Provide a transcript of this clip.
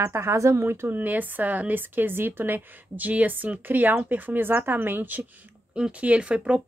Arrasa muito nesse quesito, né, de, assim, criar um perfume exatamente em que ele foi proposto.